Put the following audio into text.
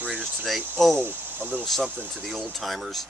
Operators today owe a little something to the old timers.